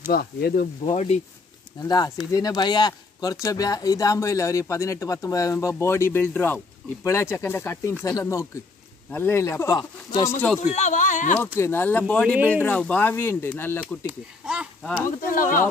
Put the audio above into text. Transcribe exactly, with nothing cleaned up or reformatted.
ഏത് ബോഡി എന്താ സിജിന് ഭയ്യ കുറച്ച് ഇതാകുമ്പോ ഇല്ല, ഒരു പതിനെട്ട് പത്തൊമ്പത് ആകുമ്പോ ബോഡി ബിൽഡർ ആവും. ഇപ്പോഴേ ചെക്കന്റെ കട്ടിങ്സ് എല്ലാം നോക്ക്, നല്ലയില്ലേ അപ്പാ? ചെസ്റ്റ് നോക്ക് നോക്ക്, നല്ല ബോഡി ബിൽഡർ ആവും, ഭാവിയുണ്ട് നല്ല കുട്ടിക്ക്. ആ.